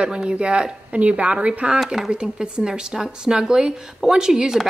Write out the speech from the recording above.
When you get a new battery pack and everything fits in there snugly. But once you use a